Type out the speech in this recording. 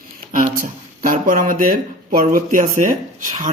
আচ্ছা, তারপর আমাদের পরবর্তী আছে।